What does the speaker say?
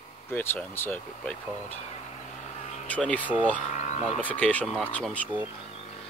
Great sensor, great bipod. 24 magnification maximum scope.